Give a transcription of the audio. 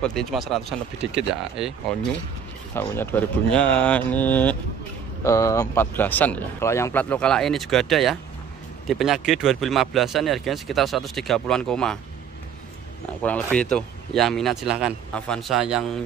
Seperti cuma 100-an lebih dikit ya, AE all new. Tahunnya 2000-nya ini 14-an ya. Kalau yang plat lokal AE ini juga ada ya. Tipenya G 2015-an, harganya sekitar 130-an koma. Nah, kurang lebih itu. Yang minat silahkan. Avanza yang